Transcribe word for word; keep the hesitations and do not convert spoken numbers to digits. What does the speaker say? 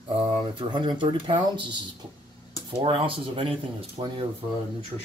Um, if you're a hundred thirty pounds, this is four ounces of anything. There's plenty of uh, nutrition.